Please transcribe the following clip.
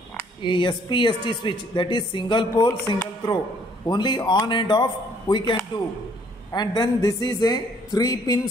A SPST switch, that is single pole single throw, only on and off we can do. And then this is a 3-pin